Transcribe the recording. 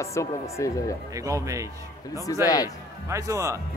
Abração pra vocês aí, ó. Igualmente. Felicidade. Vamos aí. Mais um ano.